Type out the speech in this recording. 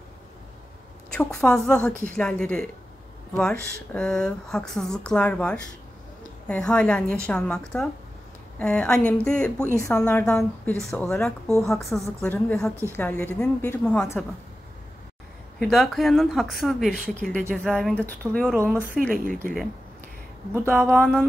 Çok fazla hak ihlalleri var, haksızlıklar var, halen yaşanmakta. Annem de bu insanlardan birisi olarak bu haksızlıkların ve hak ihlallerinin bir muhatabı. Hüda Kaya'nın haksız bir şekilde cezaevinde tutuluyor olmasıyla ilgili bu davanın